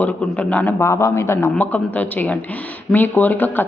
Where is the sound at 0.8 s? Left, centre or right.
Left.